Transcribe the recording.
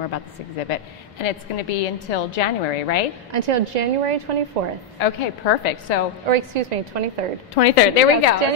About this exhibit, and it's going to be until January, right? Until January 24th. Okay, perfect. So, or excuse me, 23rd. 23rd. There we go.